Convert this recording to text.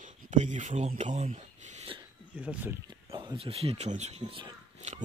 Been here for a long time. Yeah, there's a few joints we can.